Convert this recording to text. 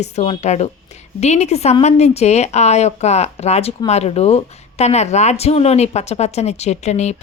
ఇస్తూ ఉంటాడు. దీనికి సంబంధించే ఆ యొక్క రాజకుమారుడు తన రాజ్యంలోని పచ్చపచ్చని చెట్లని,